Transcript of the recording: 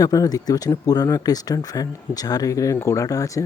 আপনারা দেখতে পাচ্ছেন পুরানো একটা স্ট্যান্ড ফ্যান, যার এখানে গোড়াটা আছে।